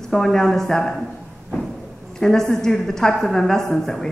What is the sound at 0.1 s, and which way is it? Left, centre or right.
Speech, centre.